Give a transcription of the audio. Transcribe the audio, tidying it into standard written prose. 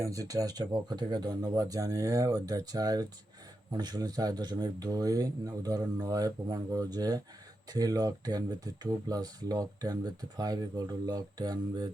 ট্রাস্টের পক্ষ থেকে ধন্যবাদ জানিয়ে অধ্যায় 4, অনুশীলনী 4.2, উদাহরণ 9 প্রমাণ করো যে 3 log 10 ভিত্তি 2 plus log 10 ভিত্তি 5 equal to log 10।